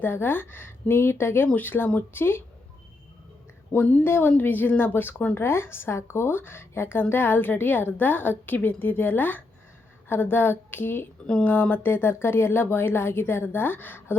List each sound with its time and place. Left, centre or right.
0.0 s speech: left
3.7 s a woman's voice: left
4.0 s a woman's voice: left